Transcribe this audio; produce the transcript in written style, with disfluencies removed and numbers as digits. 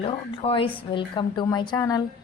Hello guys, welcome to my channel.